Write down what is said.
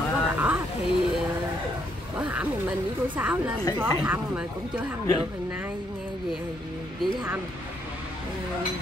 Có rõ thì bữa hổm thì mình với cô Sáu lên thành phố thăm mà cũng chưa thăm được, thì nay nghe về đi thăm.